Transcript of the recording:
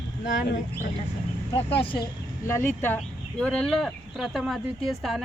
ನಾನು, ಪ್ರಕಾಶ್, ಲಲಿತಾ ಇವರೆಲ್ಲ ಪ್ರಥಮ, ದ್ವಿತೀಯ ಸ್ಥಾನ.